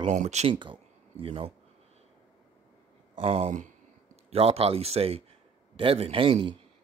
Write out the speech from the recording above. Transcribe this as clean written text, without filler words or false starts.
Lomachenko, you know. Y'all probably say, Devin Haney.